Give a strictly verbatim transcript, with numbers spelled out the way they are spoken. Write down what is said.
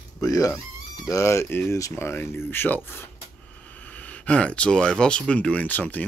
But yeah, that is my new shelf. Alright, so I've also been doing something.